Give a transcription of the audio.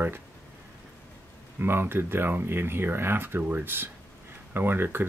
Mounted down in here afterwards. I wonder, could